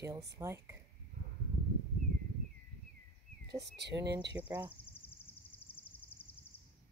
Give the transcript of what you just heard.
Feels like. Just tune into your breath.